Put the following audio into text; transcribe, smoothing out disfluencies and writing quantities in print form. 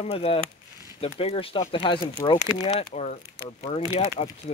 Some of the bigger stuff that hasn't broken yet or burned yet up to the